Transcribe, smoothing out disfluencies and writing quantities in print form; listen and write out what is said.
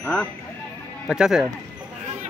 हाँ। 50,000।